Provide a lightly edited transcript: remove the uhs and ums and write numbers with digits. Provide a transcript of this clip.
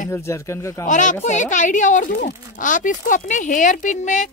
Zircon का काम। और आपको एक आइडिया और दूं, आप इसको अपने हेयर पिन में।